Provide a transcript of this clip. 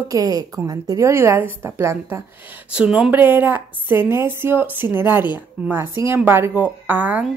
Que con anterioridad esta planta, su nombre era Senecio cineraria, más sin embargo han